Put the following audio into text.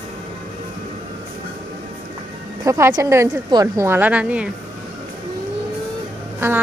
เธอพาฉันเดินฉันปวดหัวแล้วนะเนี่ย อะไร